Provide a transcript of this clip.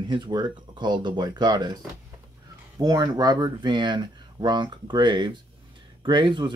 His work called The White Goddess. Born Robert Van Ronk Graves, Graves was